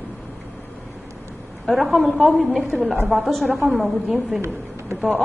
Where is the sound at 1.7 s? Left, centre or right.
Centre.